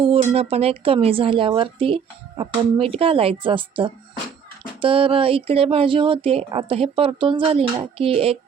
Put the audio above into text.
पूर्णपणे कमी झाल्यावरती आपण मीठ घालायचं असतं. तर इकडे भाजी होते. आता हे परतून झाली ना की एक.